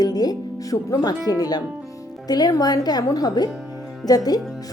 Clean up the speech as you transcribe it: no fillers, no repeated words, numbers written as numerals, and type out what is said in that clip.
দিয়ে শুকনো মাখিয়ে নিলাম। তেলের ময়ানটা এমন হবে যাতে